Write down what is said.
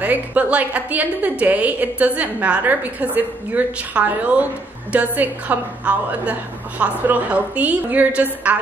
But like at the end of the day, it doesn't matter, because if your child doesn't come out of the hospital healthy, you're just